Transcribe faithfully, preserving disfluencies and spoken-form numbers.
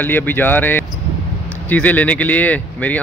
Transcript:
अभी जा रहे हैं चीज़ें लेने के लिए। मेरी।